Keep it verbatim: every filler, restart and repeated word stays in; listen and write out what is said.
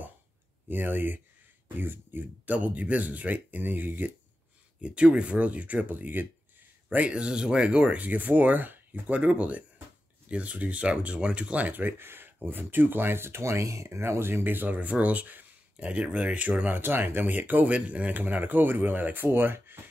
You know, you, you've, you've doubled your business, right? And then you get, you get two referrals, you've tripled it. You get, right? This is the way it works. You get four, you've quadrupled it. Yeah, that's what you start with just one or two clients, right? I went from two clients to twenty, and that wasn't even based on referrals. And I did it in a very short amount of time. Then we hit COVID, and then coming out of COVID, we only had like four.